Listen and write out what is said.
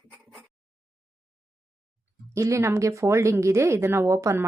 ಇಲ್ಲಿ ನಮಗೆ ಫೋಲ್ಡಿಂಗ್ ಇದೆ, ಇದನ್ನು ಓಪನ್.